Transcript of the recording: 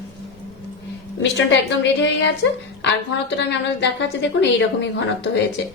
মিশ্রণটা একদম রেডি হয়ে গেছে। আর ঘনত্বটা আমি আপনাদের দেখাচ্ছি, দেখুন এইরকমই ঘনত্ব হয়েছে।